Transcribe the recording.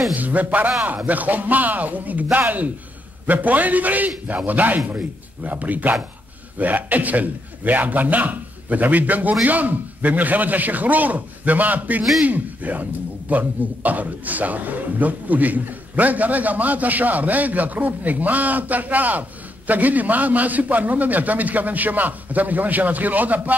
ופרה, וחומה, ומגדל, ופועל עברי, ועבודה עברית, והבריגדה, והאצ"ל, וההגנה, ודוד בן גוריון, ומלחמת השחרור, ומעפילים, ואנו באנו ארצה לא תולים. רגע, רגע, מה אתה שר? רגע, קרופניק, מה אתה שר? תגיד לי, מה הסיפור? אני לא מבין, אתה מתכוון שמה? אתה מתכוון שנתחיל עוד הפעם?